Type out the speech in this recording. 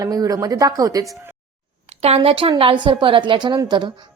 मी व्हिडिओमध्ये दाखवतेच. कांदा छान लालसर परतल्याच्या नंतर.